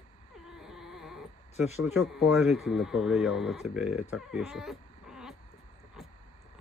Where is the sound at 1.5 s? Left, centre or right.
Left.